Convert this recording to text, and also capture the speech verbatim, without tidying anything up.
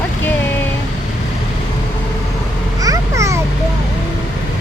Okay. Apa?